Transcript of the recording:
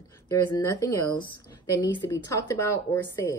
There is nothing else that needs to be talked about or said.